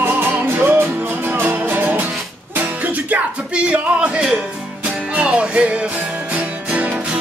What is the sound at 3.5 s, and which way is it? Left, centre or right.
Music, right.